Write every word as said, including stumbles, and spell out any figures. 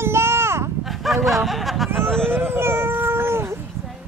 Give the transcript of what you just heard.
I will.